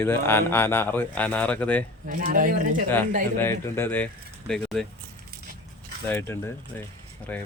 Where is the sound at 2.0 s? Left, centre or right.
Right.